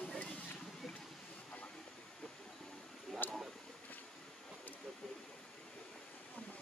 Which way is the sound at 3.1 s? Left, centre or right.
Centre.